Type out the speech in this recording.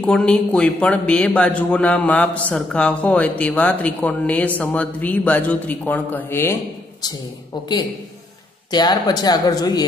ત્રિકોણની કોઈ પણ બે બાજુઓના માપ સરખા હોય તેવા ત્રિકોણને સમદ્વિબાજુ ત્રિકોણ કહે છે. ઓકે, ત્યાર પછી આગળ જોઈએ.